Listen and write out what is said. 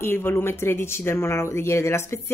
Il volume 13 del monologo di ieri della Speziale.